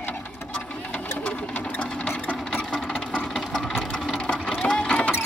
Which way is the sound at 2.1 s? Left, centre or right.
Left.